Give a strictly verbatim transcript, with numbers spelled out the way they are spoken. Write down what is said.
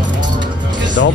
Don't.